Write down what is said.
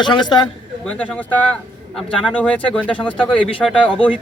সংস্থা জানানো হয়েছে, গোয়েন্দা সংস্থাকে এই বিষয়টা অবহিত।